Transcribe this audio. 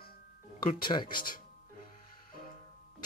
Good text.